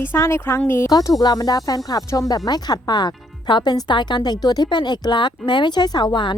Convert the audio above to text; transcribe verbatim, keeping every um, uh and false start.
ลิซ่าในครั้งนี้ก็ถูกเหล่าบรรดาแฟนคลับชมแบบไม่ขัดปาก เพราะเป็นสไตล์การแต่งตัวที่เป็นเอกลักษณ์แม้ไม่ใช่สาวหวาน